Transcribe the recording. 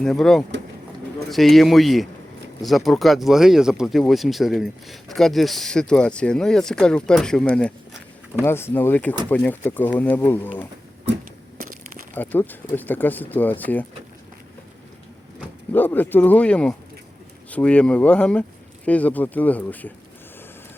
Не брав. Це є мої. За прокат ваги я заплатив 80 гривень. Така десь ситуація. Ну, я це кажу вперше в мене. У нас на Великих Копанях такого не було. А тут ось така ситуація. Добре, торгуємо своїми вагами, ще й заплатили гроші.